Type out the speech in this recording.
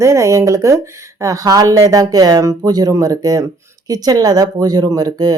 எங்களுக்கு ஹாலில் தான் பூஜை ரூம் இருக்குது, கிச்சனில் தான் பூஜை ரூம் இருக்குது.